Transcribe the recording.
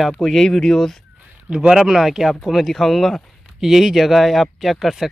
आपको यही वीडियोस दोबारा बना के आपको मैं दिखाऊंगा कि यही जगह है, आप चेक कर सकते।